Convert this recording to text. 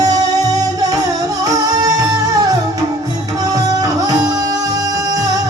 Jai Ram Krishna.